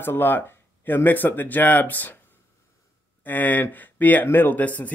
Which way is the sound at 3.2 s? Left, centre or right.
Left.